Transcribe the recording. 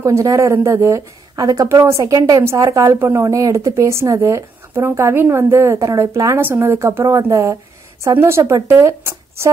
கொஞ்ச நேரம் இருந்தது. அதுக்கப்புறம் second time sir call பண்ணோடனே எடுத்து பேசினது. அப்புறம் கவின் வந்து தன்னோட பிளானை சொன்னதுக்கப்புறம் அந்த சந்தோஷப்பட்டு.